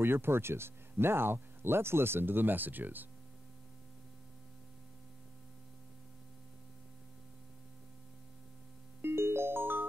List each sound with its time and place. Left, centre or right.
0.0 s speech: right
9.0 s music: right